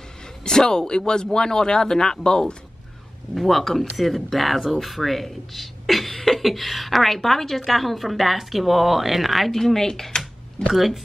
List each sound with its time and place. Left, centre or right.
0.5 s speech: left
3.3 s a woman's voice: centre
9.5 s speech: centre
10.7 s a woman's voice: centre